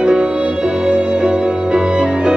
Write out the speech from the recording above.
(no speech)